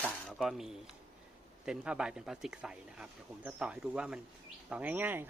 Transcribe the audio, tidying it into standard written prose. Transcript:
ต่างแล้วก็มี เต็นท์ผ้าใบเป็นพลาสติกใสนะครับเดี๋ยวผมจะต่อให้ดูว่ามันต่อง่ายๆ